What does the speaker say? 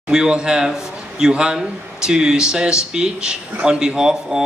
We will have Johan to say a speech on behalf